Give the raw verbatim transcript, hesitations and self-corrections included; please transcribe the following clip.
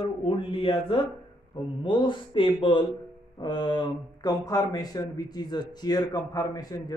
Only as a most stable uh, conformation, which is a chair conformation.